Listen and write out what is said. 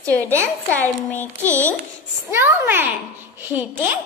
Students are making snowman, hitting.